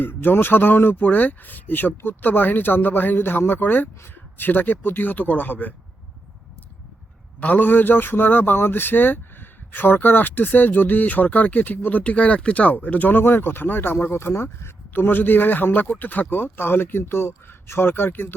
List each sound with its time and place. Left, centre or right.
0.0 s speech: left
7.3 s speech: left
14.9 s speech: left
16.3 s speech: left